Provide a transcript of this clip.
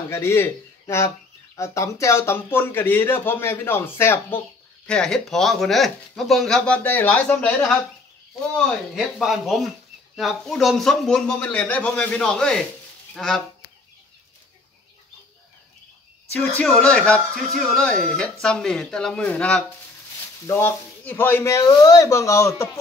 ก็ดีนะครับ ตำแจ่วตำป่นก็ดีเด้อพ่อแม่พี่น้อง แซ่บบ่แพ้เห็ดเผาะพุ้นเด้อ มาเบิ่งครับว่าได้หลายส่ำใดนะครับ โอ้ย เห็ดบ้านผมนะครับ อุดมสมบูรณ์ บ่แม่นเล่นได้พ่อแม่พี่น้องเอ้ยนะครับ ชิวๆเลยครับ ชิวๆเลย เห็ดส่ำนี่แต่ละมื้อนะครับ ดอกอีพ่ออีแม่เอ้ย เบิ่งเอา ตะปุ